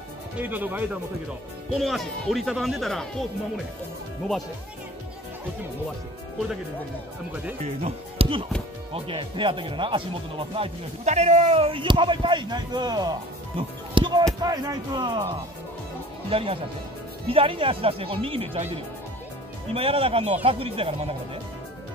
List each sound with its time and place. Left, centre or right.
0.4 s speech: centre
7.6 s speech: right
16.3 s speech: right
19.7 s speech: right